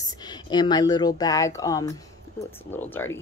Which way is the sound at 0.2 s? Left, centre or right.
Centre.